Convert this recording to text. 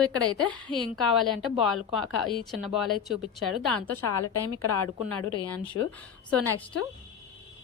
ఇక్కడైతే ఏం కావాలి అంటే బాల్, ఈ చిన్న బాల్ అయితే చూపించాడు. దాంతో చాలా టైం ఇక్కడ ఆడుకున్నాడు రేయాన్షు. So next.